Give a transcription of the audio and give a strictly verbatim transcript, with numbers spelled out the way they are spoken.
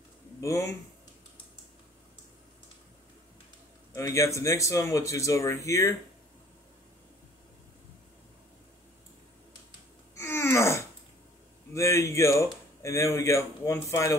Boom. And we got the next one, which is over here. There you go. And then we got one final.